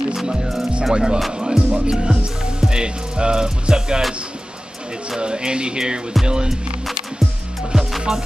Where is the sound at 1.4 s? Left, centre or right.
Right.